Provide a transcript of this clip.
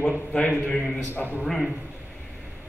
What they were doing in this upper room.